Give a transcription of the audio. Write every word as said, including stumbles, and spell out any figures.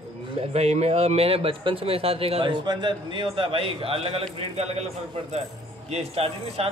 भाई मैं मैंने बचपन से मेरे साथ रहेगा तो। बचपन से नहीं होता भाई, अलग अलग ब्रीड का अलग अलग फर्क पड़ता है। ये स्टार्टिंग के साथ।